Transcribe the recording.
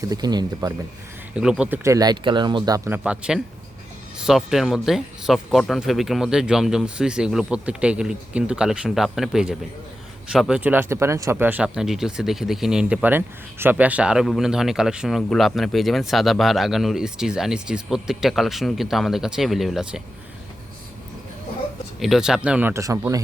দেখে নিয়ে নিতে পারবেন। এগুলো প্রত্যেকটাই লাইট কালারের মধ্যে আপনারা পাচ্ছেন, সফটের মধ্যে, সফট কটন ফেব্রিকের মধ্যে, জমজম সুইস, এগুলো প্রত্যেকটাই কিন্তু কালেকশনটা আপনারা পেয়ে যাবেন। শপে চলে আসতে পারেন, শপে আসা আপনার ডিটেলসে দেখে দেখে নিয়ে নিতে পারেন। শপে আসা আরও বিভিন্ন ধরনের কালেকশনগুলো আপনারা পেয়ে যাবেন। সাদাবাহার, আগানুর, স্টিচ, আনস্টিচ প্রত্যেকটা কালেকশন কিন্তু আমাদের কাছে অ্যাভেলেবেল আছে। এটা হচ্ছে আপনার ওনারটা সম্পূর্ণ।